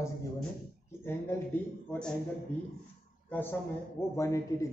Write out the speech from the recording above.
Given है कि angle D और एंगल बी का सम है वो 180 डिग्री।